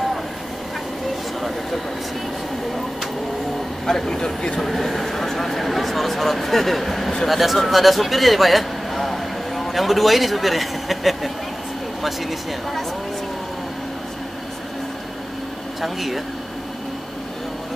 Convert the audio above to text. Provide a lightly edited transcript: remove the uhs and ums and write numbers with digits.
Sorot. Ada Sorot-sorot. Ada supirnya nih Pak ya? Yang berdua ini supirnya. Masinisnya. Oh. Canggih ya.